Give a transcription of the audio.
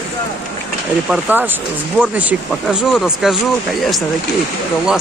Репортаж, сборничек покажу, расскажу. Конечно, такие классные.